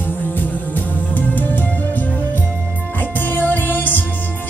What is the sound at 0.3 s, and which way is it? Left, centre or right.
Music, left.